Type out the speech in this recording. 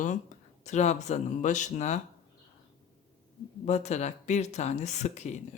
Trabzanın başına batarak bir tane sık iğne.